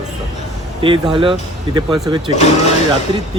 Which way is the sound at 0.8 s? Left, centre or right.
Centre.